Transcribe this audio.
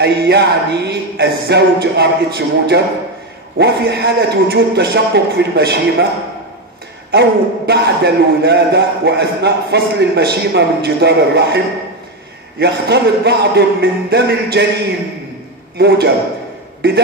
أي يعني الزوج RH موجب. وفي حالة وجود تشقق في المشيمة أو بعد الولادة وأثناء فصل المشيمة من جدار الرحم، يختلط بعض من دم الجنين موجب.